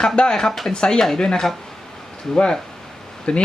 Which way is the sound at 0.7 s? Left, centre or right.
Left.